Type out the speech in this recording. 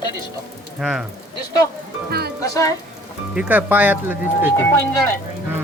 दिसतो. हा. दिसतो. कसं आहे? ठीक आहे, पायातलं दिसतंय ते. पैंजण आहे.